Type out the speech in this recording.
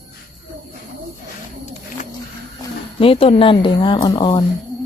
นี่ต้นนั่นเด้งามอ่อนๆ